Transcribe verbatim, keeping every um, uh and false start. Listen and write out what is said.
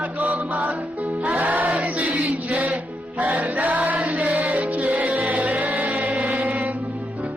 Olmak her sevince, her derde kedere.